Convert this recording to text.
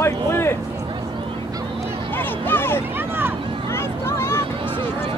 Win it. Get it, get it, Emma! Nice, go, Em.